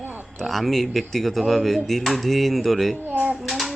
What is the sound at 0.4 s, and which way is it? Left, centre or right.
Speech, centre.